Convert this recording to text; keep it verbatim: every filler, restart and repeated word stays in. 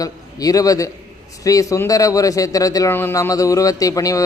இருபது. ஸ்ரீ சுந்தரபுர கஷேத்திரத்தில் நமது உருவத்தை பணிபவர்.